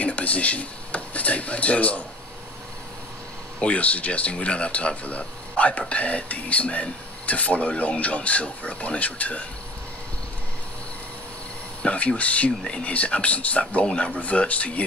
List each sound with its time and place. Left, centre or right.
0.0 s speech: left
3.5 s speech: left
11.8 s speech: left